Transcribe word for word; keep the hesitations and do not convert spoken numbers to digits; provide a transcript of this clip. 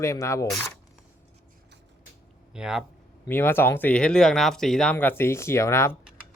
เล่มนะครับผม นี่ครับ มีมาสองสีให้เลือกนะครับ สีดำกับสีเขียวนะครับ